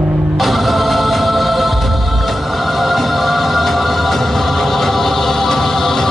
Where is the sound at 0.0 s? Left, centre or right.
Right.